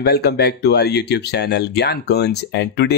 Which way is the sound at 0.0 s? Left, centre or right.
Left.